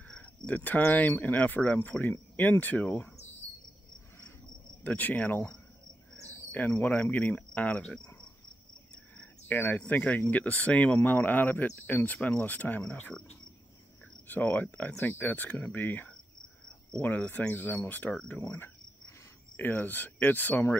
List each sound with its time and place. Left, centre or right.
0.2 s speech: left
4.8 s speech: left
6.2 s cricket: left
7.0 s speech: left
9.5 s speech: left
14.2 s speech: left